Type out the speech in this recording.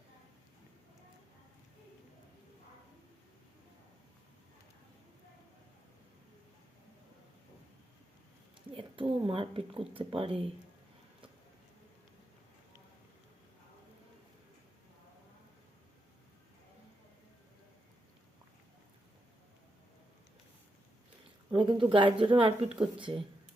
এত মারপিট করতে পারে। ওরা কিন্তু গায়ের জোরে মারপিট করছে।